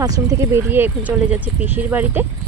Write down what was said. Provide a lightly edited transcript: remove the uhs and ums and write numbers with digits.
আশ্রম থেকে বেরিয়ে এখন চলে যাচ্ছি পিসির বাড়িতে।